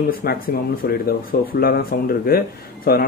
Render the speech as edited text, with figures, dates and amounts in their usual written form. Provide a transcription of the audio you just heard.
Is மேக்ஸிமம்னு சொல்லிடுது. So ஃபுல்லாக தான் sound இருக்குது. ஸோ அதனால்.